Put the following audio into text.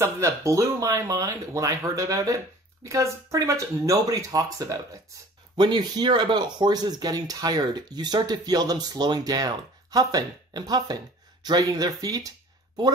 Something that blew my mind when I heard about it, because pretty much nobody talks about it. When you hear about horses getting tired, you start to feel them slowing down, huffing and puffing, dragging their feet. But what